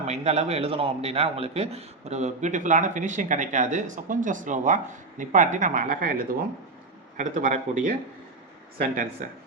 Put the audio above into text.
நம்ம இந்த அளவு எழுதணும் அப்படின்னா உங்களுக்கு ஒரு பியூட்டிஃபுல்லான ஃபினிஷிங் கிடைக்காது. ஸோ கொஞ்சம் ஸ்லோவாக நிப்பாட்டி நம்ம அழகாக எழுதுவோம் அடுத்து வரக்கூடிய சென்டென்ஸை.